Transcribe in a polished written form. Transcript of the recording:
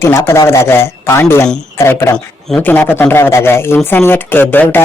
140வதாக பாண்டியன் திரைப்படம். 141வதாக இன்சானியட் கே தேவ்டா.